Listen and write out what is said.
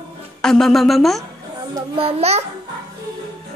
啊妈妈妈妈。妈妈妈。